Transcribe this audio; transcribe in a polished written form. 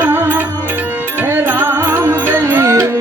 હે રામદેવ.